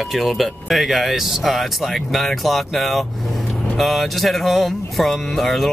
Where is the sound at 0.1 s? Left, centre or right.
Centre.